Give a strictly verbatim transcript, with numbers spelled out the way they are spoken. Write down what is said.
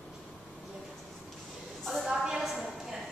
Jep. Otetaan vielä semmoinen pieni.